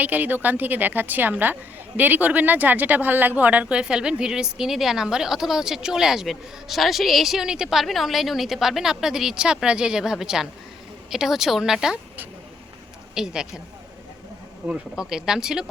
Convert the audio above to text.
পাইকারি দোকান থেকে দেখাচ্ছি আমরা। দেরি করবেন না, যার যেটা ভালো লাগবে অর্ডার করে ফেলবেন ভিডিওর স্ক্রিনে দেওয়া নাম্বারে, অথবা হচ্ছে চলে আসবেন সরাসরি, এসেও নিতে পারবেন, অনলাইনেও নিতে পারবেন, আপনাদের ইচ্ছা, আপনারা যে যেভাবে চান। এটা হচ্ছে ওড়নাটা, এই দেখেন। 1500 টাকা। ওকে, দাম ছিল।